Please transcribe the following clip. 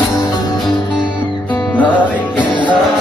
Love it can hurt.